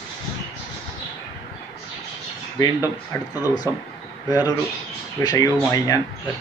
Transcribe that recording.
വീണ്ടും അടുത്ത ദിവസം വേറൊരു വിഷയവുമായി ഞാൻ വരും.